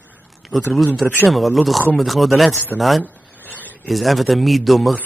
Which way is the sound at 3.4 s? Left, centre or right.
Left.